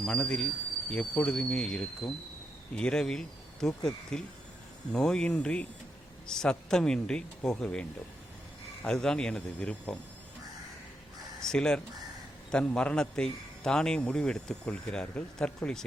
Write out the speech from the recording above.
மனதில் எப்பொழுதுமே இருக்கும். இரவில் தூக்கத்தில் நோயின்றி சத்தமின்றி போக வேண்டும். அதுதான் எனது விருப்பம். சிலர் தன் மரணத்தை தானே முடிவெடுத்துக் கொள்கிறார்கள், தற்கொலை.